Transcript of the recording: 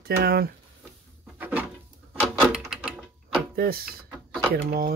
Down like this. Just get them all.